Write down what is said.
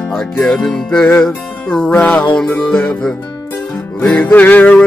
I get in bed around 11, lay there.